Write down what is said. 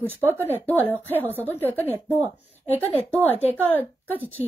Kuv tsis paub koj niam tuag lawv qhia hauv xov tooj cua koj niam tuag, es koj niam tuag ces koj chim chim.